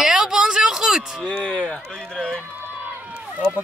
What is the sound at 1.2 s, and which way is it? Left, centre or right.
Speech, left.